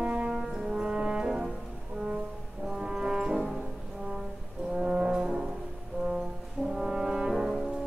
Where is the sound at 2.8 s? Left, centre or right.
Centre.